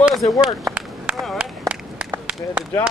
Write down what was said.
Was it worked. All right. Did the job.